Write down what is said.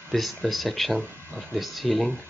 This is the section of the ceiling.